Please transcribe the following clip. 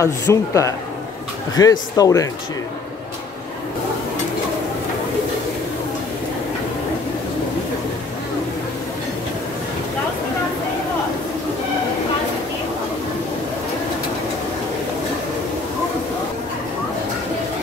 Junta Restaurante.